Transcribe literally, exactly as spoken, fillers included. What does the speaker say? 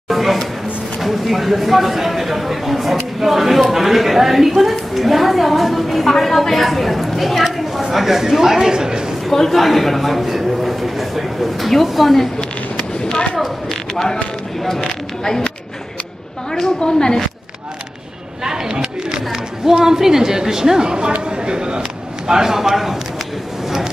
Nicholas, यहाँ से आवाज दो प्लीज। योग कॉल करो। योग कौन है? पहाड़गांव कौन मैनेज कर रहा है? वो हम्फ्रीगंज है कृष्णा।